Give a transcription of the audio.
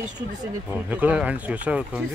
Ne kadar aynısı göster bakalım.